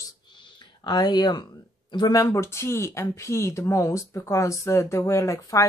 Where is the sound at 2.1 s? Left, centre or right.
Left.